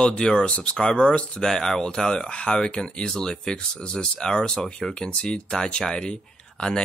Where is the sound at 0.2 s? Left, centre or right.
Left.